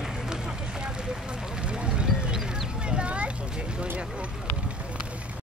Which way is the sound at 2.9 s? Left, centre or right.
Right.